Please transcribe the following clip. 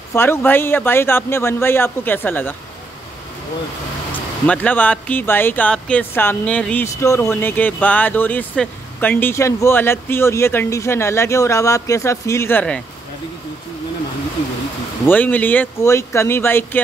फारूक भाई, ये बाइक आपने बनवाई, आपको कैसा लगा? मतलब आपकी बाइक आपके सामने रिस्टोर होने के बाद और इस कंडीशन वो अलग थी और ये कंडीशन अलग है, और अब आप कैसा फील कर रहे हैं? जो चीज़ मैंने मांगी थी वही चीज़ वही मिली है, कोई कमी बाइक के।